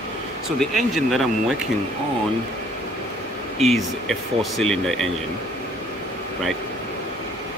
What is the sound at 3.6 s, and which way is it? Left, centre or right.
Speech, centre.